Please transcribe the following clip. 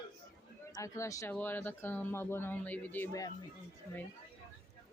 Arkadaşlar bu arada kanalıma abone olmayı, videoyu beğenmeyi unutmayın.